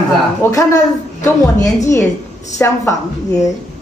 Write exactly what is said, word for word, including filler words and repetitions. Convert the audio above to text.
啊，我看他跟我年纪也相仿，也。